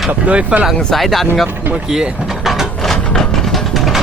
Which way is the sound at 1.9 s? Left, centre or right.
Centre.